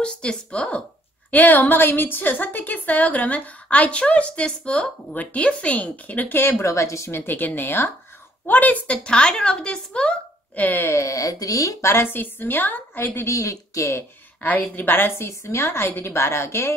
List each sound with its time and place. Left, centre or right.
0.0 s a woman's voice: centre; by 6.5 s left
6.6 s speech: left
7.2 s a woman's voice: left
10.9 s speech: left
11.9 s a woman's voice: left
13.3 s speech: left
14.4 s a woman's voice: left